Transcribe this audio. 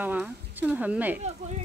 道吗？真的很美。